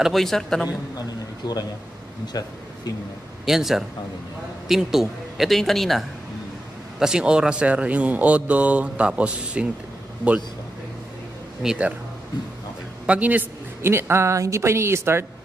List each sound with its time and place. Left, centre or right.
0.0 s speech: centre
1.4 s a man's voice: left
3.4 s speech: centre
7.0 s a man's voice: centre
11.6 s a man's voice: centre
13.0 s a man's voice: centre
13.8 s speech: right